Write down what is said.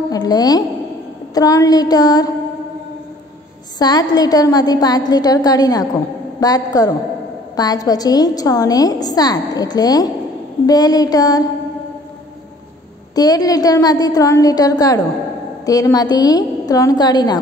એટલે 3 litre. 7 લીટરમાંથી 5 litre કાઢી નાખો, બાદ કરો, 5 પછી 6 ને 7 એટલે 2 લીટર. 13 લીટરમાંથી 3 લીટર કાઢો, 13માંથી 3 કાઢી નાખો.